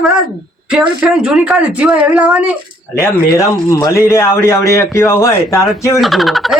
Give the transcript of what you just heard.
બધા favourite favourite જૂની car લીધી હોય એવી લાવવાની. અલે મેરા મળી રે, આવડી આવડી એક્ટિવા હોય તારે કેવડી જુઓ? એ.